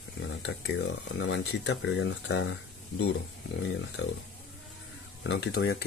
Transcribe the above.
Bueno, acá quedó una manchita, pero ya no está duro, muy bien, ya no está duro. Bueno, aquí todavía.